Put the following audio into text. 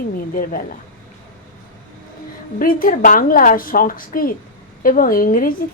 মেয়েদের বেলা। বৃদ্ধের বাংলা, সংস্কৃত এবং ইংরেজিতে।